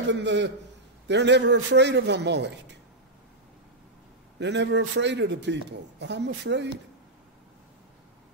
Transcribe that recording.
They're never afraid of Amalek. They're never afraid of the people. I'm afraid.